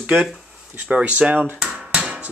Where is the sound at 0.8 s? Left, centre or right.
Right.